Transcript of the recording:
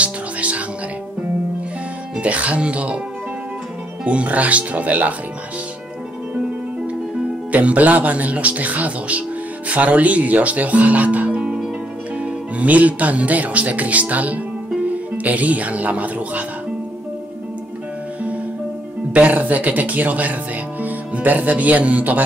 De sangre, dejando un rastro de lágrimas. Temblaban en los tejados farolillos de hojalata. Mil panderos de cristal herían la madrugada. Verde que te quiero verde, verde viento.